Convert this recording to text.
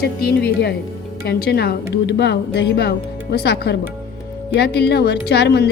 तीन विहिरी आहेत. त्यांचे नाव दूधबाव, दहीबाव व साखरबाव. या किल्ल्यावर चार मंदिरे.